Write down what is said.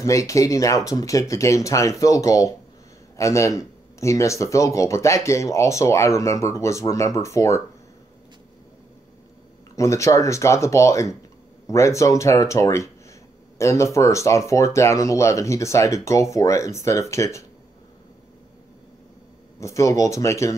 Nate Kaeding out to kick the game-tying field goal, and then he missed the field goal. But that game also, I remembered, was remembered for when the Chargers got the ball in red zone territory in the first on 4th down and 11, he decided to go for it instead of kick the field goal to make it an